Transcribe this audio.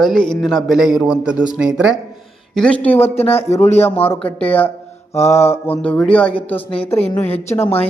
ಇಂದಿನ ಬೆಲೆ ಇರುವಂಥದ್ದು ಸ್ನೇಹಿತರೆ. ಇದಿಷ್ಟು ಇವತ್ತಿನ ಈರುಳ್ಳಿಯ ಮಾರುಕಟ್ಟೆಯ ಒಂದು ವಿಡಿಯೋ ಆಗಿತ್ತು ಸ್ನೇಹಿತರೆ. ಇನ್ನೂ ಹೆಚ್ಚಿನ ಮಾಹಿತಿ.